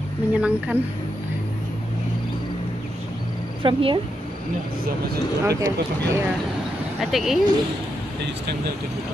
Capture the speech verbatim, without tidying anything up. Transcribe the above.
Menyenangkan. From here? Yeah, this is our masjid. Okay. Photo from here. Yeah. I take in. Yeah, you stand there, take photo.